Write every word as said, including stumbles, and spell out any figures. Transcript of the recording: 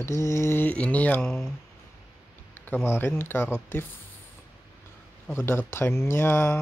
Jadi ini yang kemarin Karotif order time-nya.